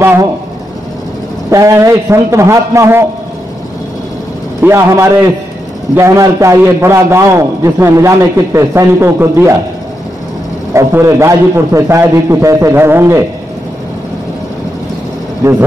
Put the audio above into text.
हो, चाहे अनेक संत महात्मा हो, या हमारे गहमर का ये बड़ा गांव जिसमें न जाने कितने सैनिकों को दिया, और पूरे गाजीपुर से शायद ही कुछ ऐसे घर होंगे जिस।